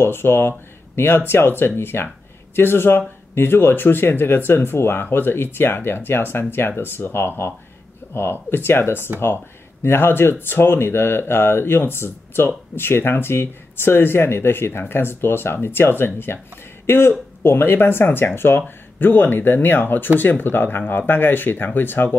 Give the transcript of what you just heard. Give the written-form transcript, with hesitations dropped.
说你要校正一下，就是说你如果出现这个正负啊，或者一价、两价、三价的时候，哈，哦，一价的时候，然后就抽你的用纸做血糖机测一下你的血糖，看是多少，你校正一下。因为我们一般上讲说，如果你的尿出现葡萄糖哦，大概血糖会超过。